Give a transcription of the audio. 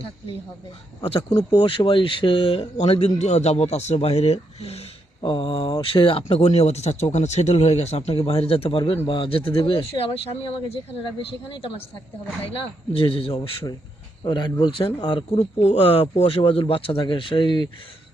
থাকলেই হবে। আচ্ছা, কোনো প্রবাসী ভাই সে অনেকদিন যাবত আছে বাইরে, সে আপনাকেও নিয়ে যেতে চাচ্ছে, ওখানে সেটেল হয়ে গেছে, আপনাকে বাইরে যেতে পারবেন বা যেতে দেবে? অবশ্যই, আমার স্বামী আমাকে যেখানে রাখবে সেখানেই তো আমার থাকতে হবে, তাই না? জি জি জি, অবশ্যই রাইট বলছেন। আর কোনো প্রবাসী বা যদি বাচ্চা থাকে সেই